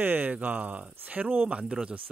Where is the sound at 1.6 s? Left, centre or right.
Centre.